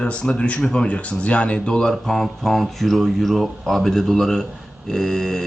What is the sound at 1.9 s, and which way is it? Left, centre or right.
Speech, centre.